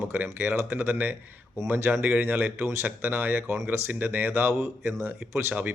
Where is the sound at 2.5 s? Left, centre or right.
Right.